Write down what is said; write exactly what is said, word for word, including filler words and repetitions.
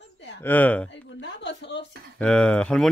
예. 아이고, 나도 없이. 예, 할머니.